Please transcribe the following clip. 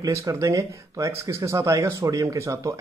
Place कर देंगे तो X किसके साथ आएगा, सोडियम के साथ। तो